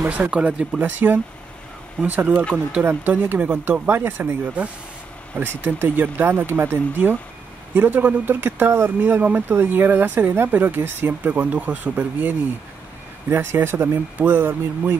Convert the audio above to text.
Conversar con la tripulación. Un saludo al conductor Antonio, que me contó varias anécdotas, al asistente Giordano, que me atendió, y el otro conductor que estaba dormido al momento de llegar a La Serena, pero que siempre condujo súper bien y gracias a eso también pude dormir muy